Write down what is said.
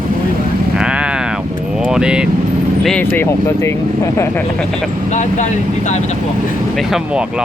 โห นี่ 46 ตัวจริง ได้ดีไซน์มาจากหมวก นี่หมวก